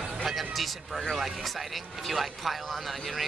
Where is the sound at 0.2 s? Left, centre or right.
Centre.